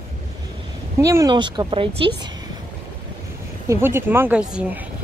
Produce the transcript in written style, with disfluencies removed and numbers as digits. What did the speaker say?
Немножко пройтись, и будет магазин.